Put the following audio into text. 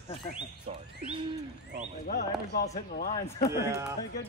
Sorry. Oh my Like, well, every ball's hitting the lines. Yeah. Good.